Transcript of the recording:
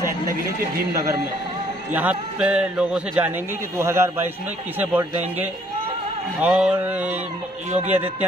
नगरी के भीमनगर में। यहाँ पे लोगों से जानेंगे कि 2022 में किसे वोट देंगे और योगी आदित्य।